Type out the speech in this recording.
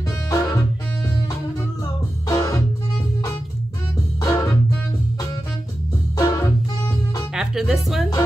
After this one,